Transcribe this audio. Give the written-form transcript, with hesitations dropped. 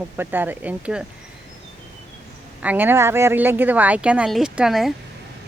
36. എനിക്ക് അങ്ങനെ അറിയില്ലെങ്കിൽ ഇത് വായിക്കാൻ നല്ല ഇഷ്ടമാണ്.